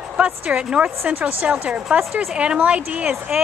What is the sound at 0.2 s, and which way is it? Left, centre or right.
Speech, right.